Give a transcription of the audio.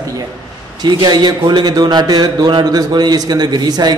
है, ठीक है। ये खोलेंगे दो नाट उधर से खोलेंगे, इसके अंदर ग्रीस आएगी।